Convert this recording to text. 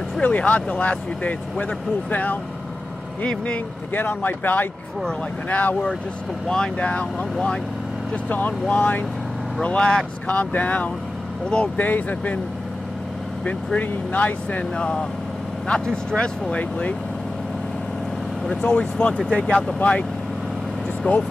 It's really hot the last few days. The weather cools down. Evening, to get on my bike for like an hour just to wind down, unwind, just to unwind, relax, calm down. Although days have been pretty nice and not too stressful lately, but it's always fun to take out the bike and just go.